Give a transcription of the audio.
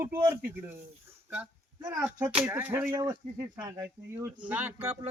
वर तिकडं का? जर आपसात इथं थोडं व्यवस्थित सांगायचं, व्यवस्थित. नाक कापलं.